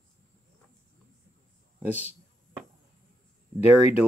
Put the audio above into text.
This Dairy